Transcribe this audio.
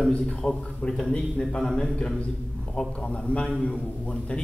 La musique rock britannique n'est pas la même que la musique rock en Allemagne ou en Italie.